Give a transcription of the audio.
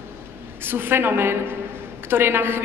Sú fenomén, ktorý na chvíľu